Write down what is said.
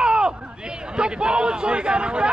The ball was going out of bounds.